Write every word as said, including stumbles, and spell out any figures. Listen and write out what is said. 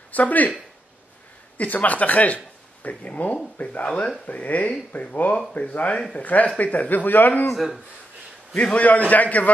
ס'איז א בריוו. איצט מאכט א חשבון. פ ג, פ ד, פ ה, פ ו, פ ז, פ ח, פ ט. וויפיל יארן? וויפיל יארן איז יעקב?